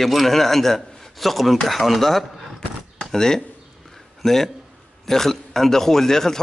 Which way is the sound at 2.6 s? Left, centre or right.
Centre.